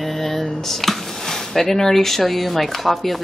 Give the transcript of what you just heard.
And if I didn't already show you my copy of the